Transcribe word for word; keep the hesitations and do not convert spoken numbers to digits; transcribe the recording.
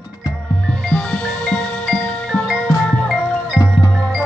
(no speech)